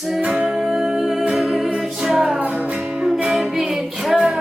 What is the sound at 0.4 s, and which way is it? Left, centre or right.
Music, centre.